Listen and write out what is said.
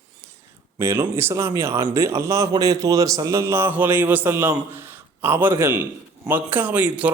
மேலும் இஸ்லாமிய ஆண்டு அல்லாஹுடைய தூதர் ஸல்லல்லாஹு அலைஹி வஸல்லம் அவர்கள் மக்காவை